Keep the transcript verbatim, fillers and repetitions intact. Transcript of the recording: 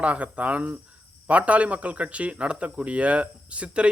ஆகத்தான் பாட்டாளி மக்கள் கட்சி நடத்தக்கூடிய சித்திரை.